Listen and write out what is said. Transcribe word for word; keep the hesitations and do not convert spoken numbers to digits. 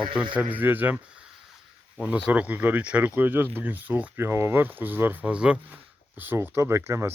Altını temizleyeceğim. Ondan sonra kuzuları içeri koyacağız. Bugün soğuk bir hava var. Kuzular fazla bu soğukta beklemez.